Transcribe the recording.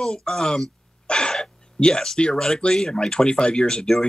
Yes, theoretically, in my 25 years of doing